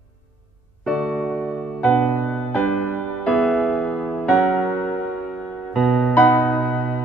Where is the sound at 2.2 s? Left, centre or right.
Centre.